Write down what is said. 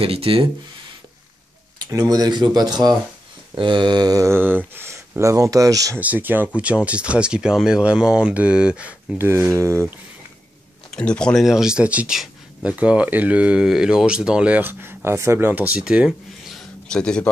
Qualité. Le modèle Cléopatra, l'avantage, c'est qu'il y a un couttier anti-stress qui permet vraiment de prendre l'énergie statique, d'accord, et le rejeter dans l'air à faible intensité. Ça a été fait par